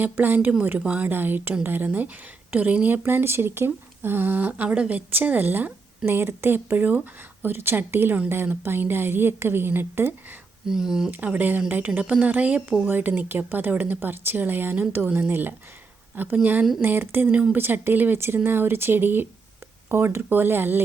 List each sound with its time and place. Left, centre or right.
0.0 s speech: right
3.0 s speech: right
10.7 s speech: centre
11.1 s speech: right